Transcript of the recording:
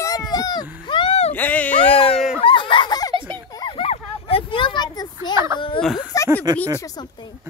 Yeah! It feels like the sand. It looks like the beach or something.